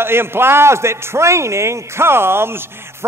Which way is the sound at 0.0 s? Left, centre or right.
Right.